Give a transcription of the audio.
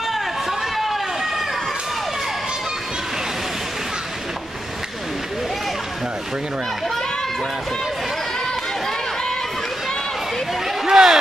All right, bring it around. Wrap it. Yeah!